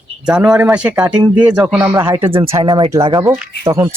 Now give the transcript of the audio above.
জানুয়ারি মাসে কাটিং দিয়ে যখন আমরা হাইড্রোজেন সাইনামাইট লাগাবো তখন।